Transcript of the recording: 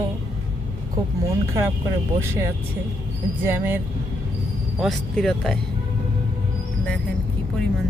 খুব মন খারাপ করে বসে আছে জ্যামের অস্থিরতায়। দেখেন কি পরিমাণ।